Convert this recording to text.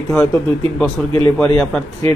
হয়তো 2-3 বছর গেলে পরে আপনার থ্রেড।